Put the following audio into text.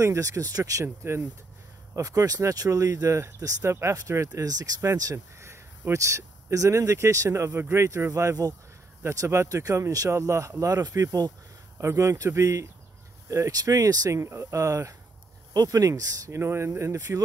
This constriction, and of course naturally the step after it is expansion, which is an indication of a great revival that's about to come, inshallah. A lot of people are going to be experiencing openings, you know, and if you look